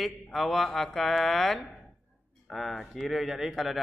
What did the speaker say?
Awak akan kira sekejap lagi kalau dah.